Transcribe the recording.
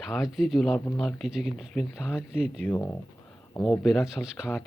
Taciz ediyorlar bunlar, gece gündüz beni taciz ediyor. Ama o Berat Çalış katil.